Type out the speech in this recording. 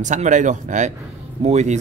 Sẵn vào đây rồi. Đấy. Mùi thì.